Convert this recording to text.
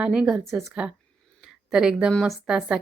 आणि घरचंच खा. तर एकदम मस्त असा.